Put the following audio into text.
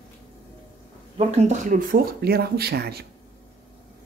درك ندخلو ال four اللي راهو شاعل.